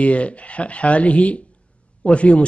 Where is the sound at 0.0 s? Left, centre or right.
Left.